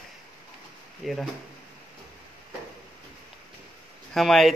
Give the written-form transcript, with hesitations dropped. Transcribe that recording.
ये रहा। हम आए।